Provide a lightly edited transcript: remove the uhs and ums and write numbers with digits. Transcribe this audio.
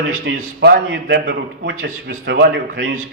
Сонячній Іспанії, де беруть участь у фестивалі української.